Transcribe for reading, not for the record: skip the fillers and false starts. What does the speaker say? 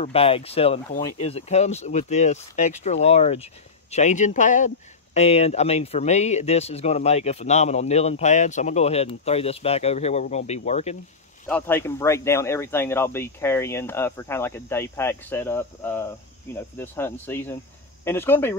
Bag selling point is it comes with this extra large changing pad. And I mean, for me, this is going to make a phenomenal kneeling pad. So I'm gonna go ahead and throw this back over here where we're gonna be working. I'll take and break down everything that I'll be carrying for kind of like a day pack setup, you know, for this hunting season. And it's going to be